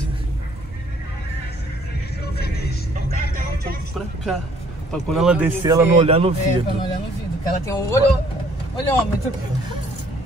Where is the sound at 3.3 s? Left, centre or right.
Right.